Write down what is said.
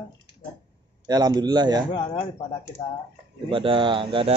Ya alhamdulillah ya. Daripada kita Daripada nggak ada.